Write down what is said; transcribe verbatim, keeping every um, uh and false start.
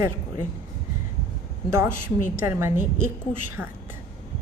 করে, দশ মিটার মানে একুশ হাত।